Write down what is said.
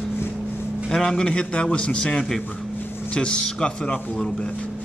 And I'm going to hit that with some sandpaper to scuff it up a little bit.